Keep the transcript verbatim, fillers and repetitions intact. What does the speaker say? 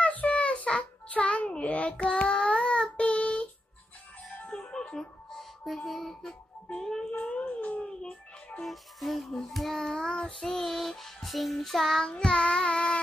雪山，穿越戈壁。心心上人。